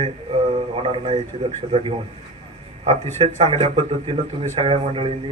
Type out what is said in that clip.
होणार नाही याची दक्षता घेऊन अतिशय चांगल्या पद्धतीनं तुम्ही सगळ्या मंडळींनी.